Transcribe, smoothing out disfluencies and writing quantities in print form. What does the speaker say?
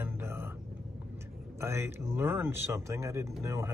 And I learned something. I didn't know how.